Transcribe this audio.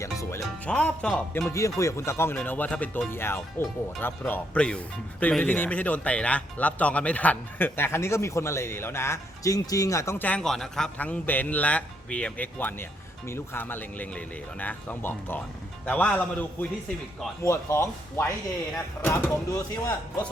ยังสวยเลยผมชอบชอบยังเมื่อกี้ยังคุยกับคุณตากล้องอยู่เลยนะว่าถ้าเป็นตัว EL โอ้โห รับรองปลิว ปลิวในที่นี้ไม่ใช่โดนเตะนะ รับจองกันไม่ทัน แต่คันนี้ก็มีคนมาเลยแล้วนะ จริง ๆอ่ะต้องแจ้งก่อนนะครับ ทั้งเบนซ์และ BMX1 เนี่ย มีลูกค้ามาเล็งๆเหล่ๆแล้วนะ ต้องบอกก่อน แต่ว่าเรามาดูคุยที่ Civic ก่อน หมวดของ White Day นะครับ ผมดูซิว่ารถ